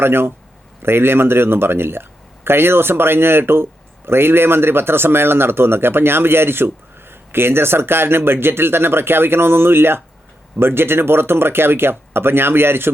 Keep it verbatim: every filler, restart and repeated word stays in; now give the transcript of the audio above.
പറഞ്ഞോ? റെയിൽവേ മന്ത്രി ഒന്നും പറഞ്ഞില്ല. കഴിഞ്ഞ ദിവസം പറഞ്ഞു കേട്ടു റെയിൽവേ മന്ത്രി പത്രസമ്മേളനം നടത്തുമെന്നൊക്കെ. അപ്പം ഞാൻ വിചാരിച്ചു കേന്ദ്ര സർക്കാരിന് ബഡ്ജറ്റിൽ തന്നെ പ്രഖ്യാപിക്കണമെന്നൊന്നുമില്ല, ബഡ്ജറ്റിന് പുറത്തും പ്രഖ്യാപിക്കാം. അപ്പം ഞാൻ വിചാരിച്ചു.